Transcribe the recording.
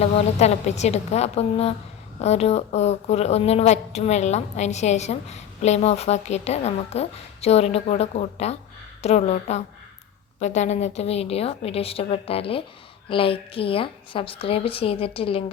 നല്ലപോലെ തിളപ്പിച്ചെടുക്കുക. അപ്പോൾ ഒന്നൊന്ന് വറ്റും വെള്ളം. അതിന് ശേഷം ഫ്ലെയിം ഓഫാക്കിയിട്ട് നമുക്ക് ചോറിന്റെ കൂടെ കൂട്ടാം. ഇത്രേ ഉള്ളൂ കേട്ടോ. അപ്പോൾ ഇതാണ് ഇന്നത്തെ വീഡിയോ. വീഡിയോ ഇഷ്ടപ്പെട്ടാൽ ലൈക്ക് ചെയ്യുക, സബ്സ്ക്രൈബ് ചെയ്തിട്ടില്ലെങ്കിൽ.